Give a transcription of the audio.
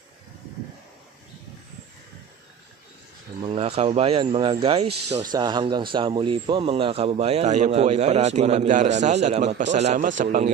So, mga kababayan, mga guys, so sa hanggang sa muli po mga kababayan, mga tayo po ay parating guys, maraming magdarasal at magpasalamat sa Panginoon.